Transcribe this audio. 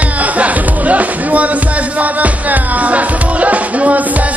You wanna slice it on up now? You wanna slice